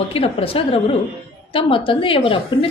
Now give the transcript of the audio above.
ವಕೀಲ ಪ್ರಸಾದ್ ರವರು ತಮ್ಮ ತಂದೆಯವರ ಪುಣ್ಯ.